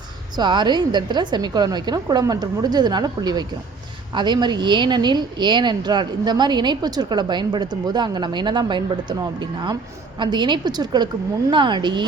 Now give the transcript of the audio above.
So 6 இந்த இடத்துல semicolon வைக்கணும். குளம் என்று முடிஞ்சதுனால புள்ளி வைக்கணும். அதே மாதிரி ஏனெனில், ஏனென்றால் இந்த மாதிரி இணைப்புச் சொற்களை பயன்படுத்தும் போது அங்கே நம்ம என்ன தான் பயன்படுத்தணும் அப்படின்னா, அந்த இணைப்புச் சொற்களுக்கு முன்னாடி.